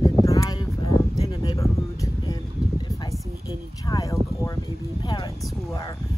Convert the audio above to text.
Drive in a neighborhood, and if I see any child or maybe parents who are